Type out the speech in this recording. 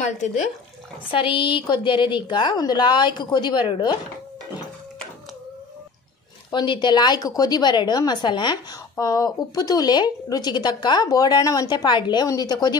ಮಲ್ತದು ಸರಿ ಕೊದ್ಯರೆ ದಿಕ್ಕ ಒಂದು ಲಾಯ್ಕ್ ಕೊದಿ ಬರಡು. ಒಂದಿತ್ತೆ ಲಾಯ್ಕ್ ಕೊದಿ ಬರಡು ಮಸಾಲೆ. ಉಪ್ಪು ತೂಲೆ ರುಚಿಗೆ ತಕ್ಕ ಬೋಡಾಣ ಒಂತೆ ಪಾಡ್ಲೆ. ಒಂದಿತ್ತೆ ಕೊದಿ.